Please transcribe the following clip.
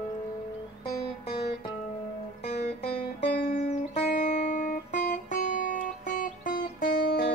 (no speech)